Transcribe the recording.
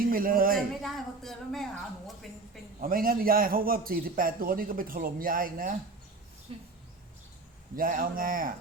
งไปเลย เตือนไม่ได้พอเตือนแล้วแม่หาหนูว่าเป็น เอาไม่งั้นยายเขาก็48ตัวนี่ก็ไปถล่มยายอีกนะ ยายเอาไงอ่ะ